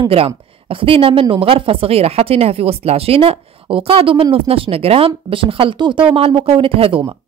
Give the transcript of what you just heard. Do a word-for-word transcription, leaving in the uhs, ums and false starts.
غرام، خذينا منه مغرفه صغيرة حطيناها في وسط العجينة وقعدوا منه اثناش غرام باش نخلطوه توا مع المكونات هذوما.